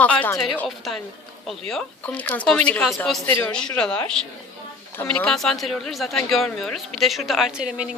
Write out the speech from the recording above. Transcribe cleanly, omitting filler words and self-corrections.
Arteria oftalmik oluyor. Communicans Communicans posterior şuralar. Communicans anteriorları zaten görmüyoruz. Bir de şurada arteria.